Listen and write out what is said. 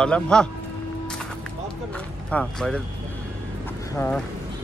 হ্যাঁ হ্যাঁ বাইরে। হ্যাঁ।